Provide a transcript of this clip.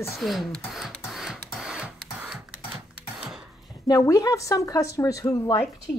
The steam. Now we have some customers who like to